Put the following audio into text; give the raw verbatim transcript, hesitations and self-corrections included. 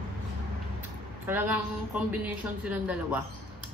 Talagang combination silang dalawa.